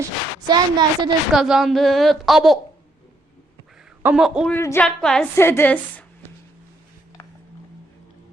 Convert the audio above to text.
Sen Mercedes kazandın. Ama oyuncak Mercedes.